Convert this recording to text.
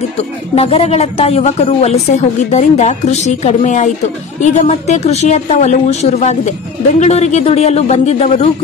ನಗರಗಳತ್ತ ಯುವಕರು ವಲಸೆ ಹೋಗಿದ್ದರಿಂದ ಕೃಷಿ ಕಡಿಮೆಯಾಯಿತು. ಈಗ ಮತ್ತೆ ಕೃಷಿಯತ್ತ ಒಲವು ಶುರುವಾಗಿದೆ. ಬೆಂಗಳೂರಿಗೆ ದುಡಿಯಲು ಬಂದಿದ್ದವರು.